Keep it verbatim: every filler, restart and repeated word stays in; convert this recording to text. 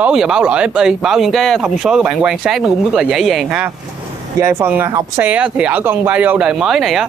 Và báo lỗi ép i, báo những cái thông số các bạn quan sát nó cũng rất là dễ dàng ha. Về phần học xe thì ở con Vario đời mới này á.